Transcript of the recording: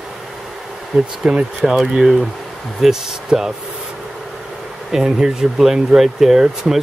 It's going to tell you this stuff. And here's your blend right there. It's